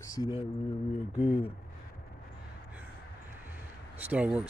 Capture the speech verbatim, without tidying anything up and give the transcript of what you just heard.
See that real, real good. Start work.